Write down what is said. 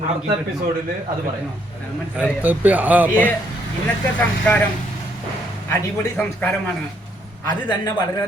അടുത്ത എപ്പിസോഡിൽ അത് പറയാം. മനസ്സിലായോ? അടുത്ത ഈ ഇന്നത്തെ സംസ്കാരം അടിപൊളി സംസ്കാരമാണ്. അത് തന്നെ വളരെ.